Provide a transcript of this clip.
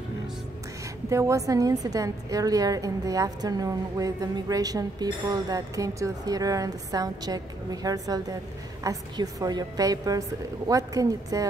Yes. There was an incident earlier in the afternoon with the migration people that came to the theater and the sound check rehearsal that asked you for your papers. What can you tell?